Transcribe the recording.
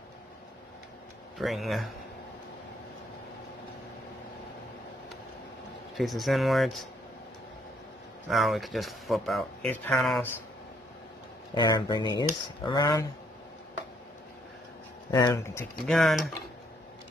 Bring pieces inwards. Now we can just flip out these panels and bring these around. Then we can take the gun.